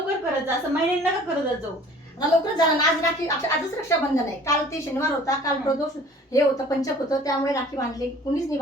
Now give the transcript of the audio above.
लवकर करत जा, असं महिन्यांना नका करत जाऊ. आता लवकरच झालं ना. आज राखी, आजच रक्षाबंधन आहे. काल ते शनिवार होता, काल प्रदोष हे होतं, पंचक होतं, त्यामुळे राखी बांधली कुणीच नाही.